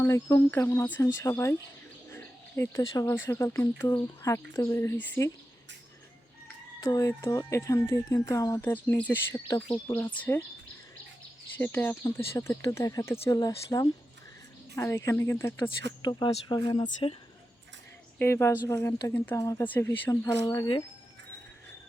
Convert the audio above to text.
আলাইকুম, কেমন আছেন সবাই? এই তো সকাল সকাল কিন্তু হাঁটতে বের হয়েছি। তো এই তো এখান দিয়ে কিন্তু আমাদের নিজস্ব একটা পুকুর আছে, সেটাই আপনাদের সাথে একটু দেখাতে চলে আসলাম। আর এখানে কিন্তু একটা ছোট্ট বাঁশবাগান আছে। এই বাঁশবাগানটা কিন্তু আমার কাছে ভীষণ ভালো লাগে।